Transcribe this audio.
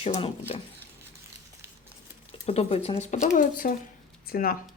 Що воно буде? Подобається, не сподобається. Ціна.